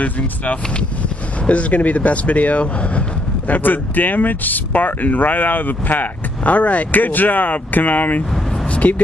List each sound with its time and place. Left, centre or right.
1.5 s speech: left
3.5 s speech: left
8.7 s a sound: left